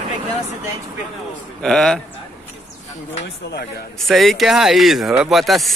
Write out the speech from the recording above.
Pequeno acidente de percurso. É. Furou antes da largada. Isso aí que é raiz, vai botar.